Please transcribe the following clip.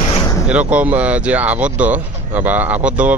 এরকম যে আবদ্ধ বা আবদ্ধভাবে।